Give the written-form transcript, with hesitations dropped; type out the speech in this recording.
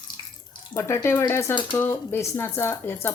बटाटे वड्यासारखं बेसनाचा याचा.